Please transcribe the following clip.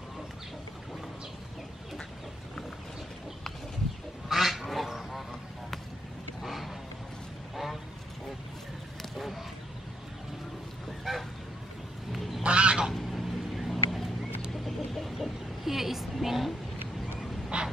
Here is Bin.